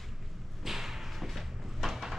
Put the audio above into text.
(no speech)